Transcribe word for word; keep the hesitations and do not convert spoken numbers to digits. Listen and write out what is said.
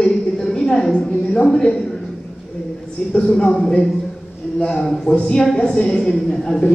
Que termina en, en el hombre, eh, si esto es un hombre, en la poesía que hace en, al